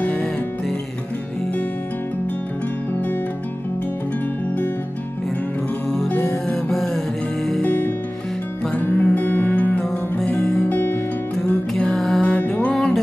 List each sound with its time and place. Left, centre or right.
0.0 s music: centre
6.2 s music: centre
7.6 s music: left
9.8 s music: centre
10.7 s music: left
11.3 s music: centre
12.2 s music: centre